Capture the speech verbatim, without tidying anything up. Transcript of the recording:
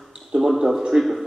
The month of three.